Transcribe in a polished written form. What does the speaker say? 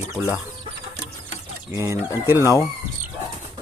Pula. And until now,